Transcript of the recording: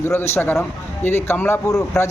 దురదృష్టకరం. ఇది కమలాపూర్.